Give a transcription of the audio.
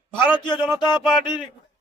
ভারতীয় জনতা পার্টির।